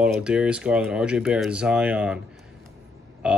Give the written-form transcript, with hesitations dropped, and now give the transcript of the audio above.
Auto, Darius Garland, RJ Barrett, Zion.